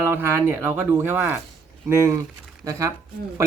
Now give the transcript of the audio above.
เราทานเนี่ยเราก็ดูแค่ว่า1นะครับ